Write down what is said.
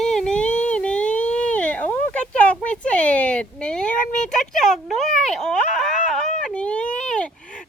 นี่นี่โอ้กระจกวิเศษนี่มันมีกระจกด้วย โอ้ นี่